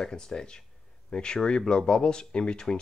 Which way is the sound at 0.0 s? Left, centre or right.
Centre.